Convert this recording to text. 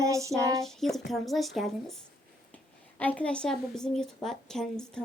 Arkadaşlar, YouTube kanalımıza hoş geldiniz. Arkadaşlar, bu bizim YouTube'a kendimizi